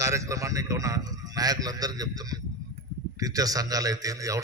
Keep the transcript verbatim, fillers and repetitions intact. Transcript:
కార్యక్రమాన్ని ఇక్కడ ఉన్న నాయకులందరికీ చెప్తున్నాం. టీచర్ సంఘాలు అయితే.